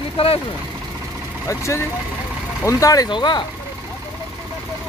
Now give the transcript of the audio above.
लिखा है इसमें। अच्छा जी, 39 होगा।